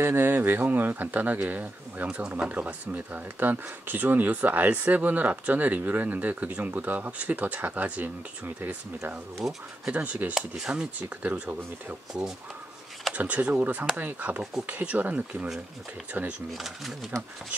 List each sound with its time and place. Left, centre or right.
0.0 s speech: right
2.0 s speech: centre
10.3 s speech: centre
12.1 s speech: centre
13.1 s speech: right
16.5 s speech: centre